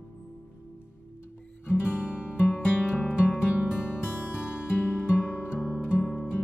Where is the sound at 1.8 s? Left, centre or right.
Right.